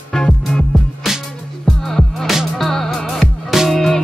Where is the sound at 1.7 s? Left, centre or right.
Centre.